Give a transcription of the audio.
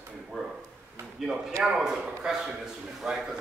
In the world. You know, piano is a percussion instrument, right? Because